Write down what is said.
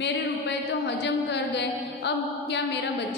मेरे रुपए तो हजम कर गए, अब क्या मेरा बच्चा।